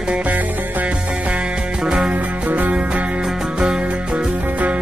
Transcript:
(no speech)